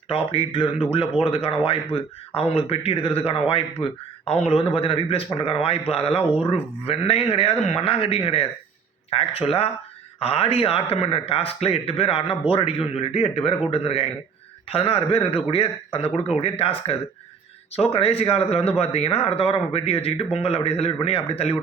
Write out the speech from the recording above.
Top 8லேருந்து உள்ளே போகிறதுக்கான வாய்ப்பு, அவங்களுக்கு பெட்டி எடுக்கிறதுக்கான வாய்ப்பு, அவங்களுக்கு வந்து பார்த்தீங்கன்னா ரீப்ளேஸ் பண்ணுறதுக்கான வாய்ப்பு, அதெல்லாம் ஒரு வெண்ணையும் கிடையாது, மண்ணாங்கட்டியும் கிடையாது. ஆக்சுவலாக ஆடிய ஆட்டம் என்ன டாஸ்கில் 8 பேர் ஆடினா போர் அடிக்கும்னு சொல்லிட்டு 8 பேரை கூப்பிட்டு வந்திருக்காங்க. 16 பேர் இருக்கக்கூடிய அந்த கொடுக்கக்கூடிய டாஸ்க் அது. ஸோ கடைசி காலத்தில் வந்து பார்த்தீங்கன்னா அடுத்த வாரம் நம்ம பெட்டி வச்சுக்கிட்டு பொங்கல் அப்படியே செலிப்ரேட் பண்ணி அப்படியே தள்ளி.